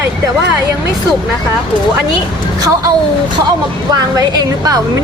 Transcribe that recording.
แต่ว่ายังไม่สุกนะคะโหอันนี้เขาเอามาวางไว้เองหรือเปล่าไม่